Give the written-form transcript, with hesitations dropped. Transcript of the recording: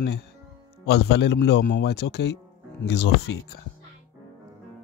Wazivalela umlomo wathi okay, ngizofika.